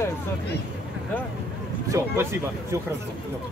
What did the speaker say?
Все, спасибо, все хорошо.